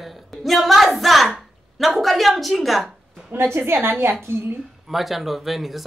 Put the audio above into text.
Nyamaza! Na kukalia mjinga. Unachezea nani akili? Merchant of Venice. Sasa.